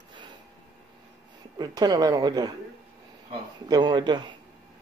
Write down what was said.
Turn the light on right there. Huh? That one right there.